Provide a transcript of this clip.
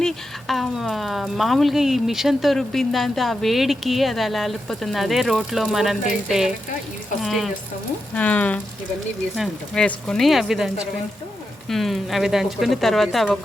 మామూలుగా ఈ మిషన్తో రుబ్బిన దాంతో ఆ వేడికి అది అలా అలిపోతుంది. అదే రోట్లో మనం తింటే. ఇవి ఫస్ట్ ఏం చేస్తాము, ఇవన్నీ వేసుకుంటాం. వేసుకుని అవి దంచుకొని తర్వాత.